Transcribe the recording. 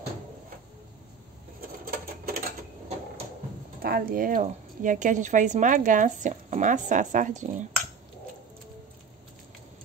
Talher, ó. E aqui a gente vai esmagar assim, ó, amassar a sardinha.